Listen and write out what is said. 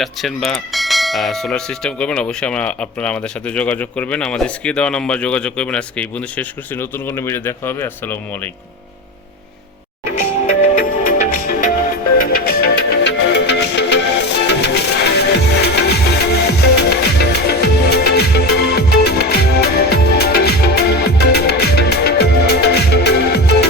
যাচ্ছেন বা solar system করবেন, অবশ্যই আপনারা আমাদের সাথে যোগাযোগ করবেন, আমাদের স্ক্রিনে দেওয়া নাম্বার যোগাযোগ করবেন। আজকে এই পর্যন্ত শেষ করছি, নতুন কোনো ভিডিও দেখা হবে। আসসালামু আলাইকুম।